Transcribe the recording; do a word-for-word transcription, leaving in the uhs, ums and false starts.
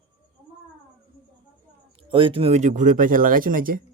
ওই যে তুমি ওই যে ঘুরে পেঁচা লাগাইছো না যে।